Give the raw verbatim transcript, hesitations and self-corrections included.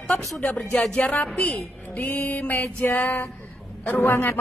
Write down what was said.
Laptop sudah berjajar rapi di meja ruangan.